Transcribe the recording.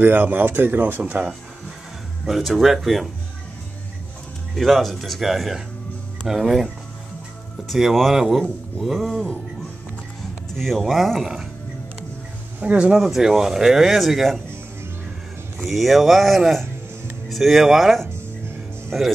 The album. I'll take it off sometime. But it's a requiem. He loves it, this guy here. You know what I mean? The Tijuana, whoa, whoa. Tijuana. I think there's another Tijuana. There he is again. Tijuana. See Tijuana? Look at this.